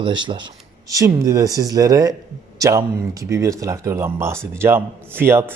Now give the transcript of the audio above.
Arkadaşlar, şimdi de sizlere cam gibi bir traktörden bahsedeceğim. Fiat.